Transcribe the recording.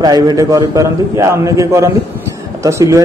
Private କରିପାରନ୍ତି କି ଅନ୍ୟ କିଏ କରନ୍ତି। ତ ସିଲୁ।